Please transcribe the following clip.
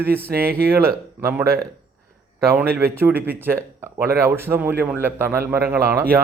സ്നേഹികൾ നമ്മുടെ ടൗണിൽ വെച്ചുപിടിപ്പിച്ച് വളരെ ഔഷധമൂല്യമുള്ള തണൽ മരങ്ങളാണ്. ഈ.